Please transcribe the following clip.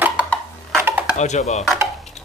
Acaba?